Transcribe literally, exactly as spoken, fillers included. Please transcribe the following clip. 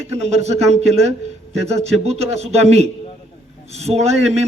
एक नंबरचं काम केलं. त्याचा चबुतरा सुद्धा मी सोळा एम एम.